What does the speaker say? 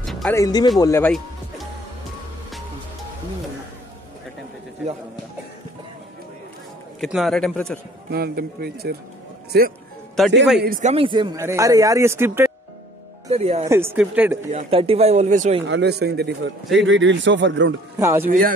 अरे हिंदी में बोल रहे भाई। कितना आ रहा है temperature? No temperature. Same. 35. It's coming same. अरे यार ये स्क्रिप्टेड यार। Scripted. 35 always showing. Always showing 34. Wait, wait, we'll show for ground. हाँ, Yeah.